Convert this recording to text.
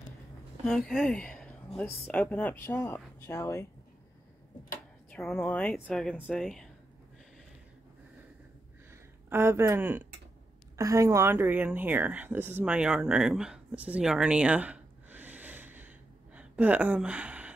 Okay, let's open up shop, shall we? Turn on the light so I can see. I hang laundry in here. This is my yarn room. This is Yarnia. But